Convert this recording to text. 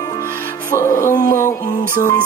Vỡ mộng rồi.